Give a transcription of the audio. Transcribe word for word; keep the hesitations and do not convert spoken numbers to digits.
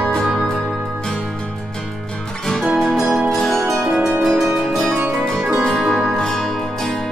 (no speech)